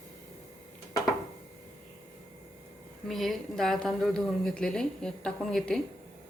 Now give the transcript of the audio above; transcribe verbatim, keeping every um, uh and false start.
मी हे डाळ तांदूळ धुवून घेतलेले यात टाकून घेते.